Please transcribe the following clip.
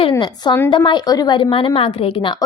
ഇരുന്ന് സ്വന്തമായി ഒരു വരുമാനം ആഗ്രഹിക്കുന്ന.